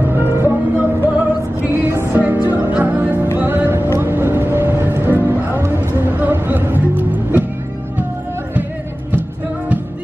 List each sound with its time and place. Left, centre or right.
0.0 s music: right